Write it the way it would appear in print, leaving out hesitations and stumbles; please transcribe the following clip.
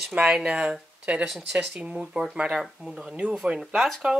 Is mijn 2016 moodboard, maar daar moet nog een nieuwe voor in de plaats komen.